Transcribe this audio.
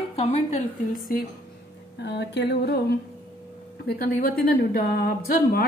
ಕಮೆಂಟಲ್ಲಿ ತಿಳಿಸಿ. ಕೆಲವರು ಬೇಕಂದ್ರೆ ಇವತ್ತಿಂದ ನೀವು ಅಬ್ಸರ್ವ್ ಮಾಡಿ.